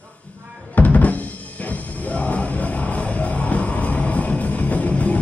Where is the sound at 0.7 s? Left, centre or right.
Left.